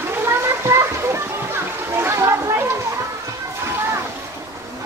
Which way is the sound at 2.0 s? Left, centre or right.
Right.